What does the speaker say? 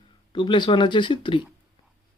2 + 1 వచ్చేసి 3.